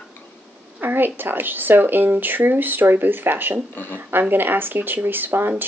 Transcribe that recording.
All right, Taj. So in true Storybooth fashion, I'm going to ask you to respond